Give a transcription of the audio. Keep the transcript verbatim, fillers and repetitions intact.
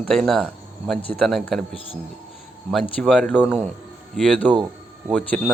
ఎంతైనా మంచితనం కనిపిస్తుంది. మంచివారిలోనూ ఏదో ఓ చిన్న.